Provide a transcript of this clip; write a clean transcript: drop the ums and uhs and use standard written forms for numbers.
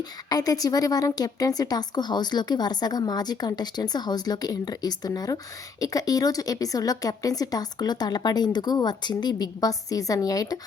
అయితే చివరి వారం కెప్టెన్సీ టాస్క్ హౌస్లోకి వరుసగా మాజీ కంటెస్టెంట్స్ హౌస్లోకి ఎంట్రీ ఇస్తున్నారు. ఇక ఈరోజు ఎపిసోడ్లో కెప్టెన్సీ టాస్క్లో తలపడేందుకు వచ్చింది big boss season 8.